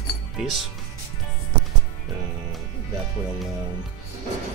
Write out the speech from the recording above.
Piece that will.